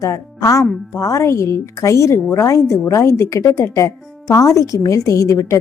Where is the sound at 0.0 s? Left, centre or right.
Left.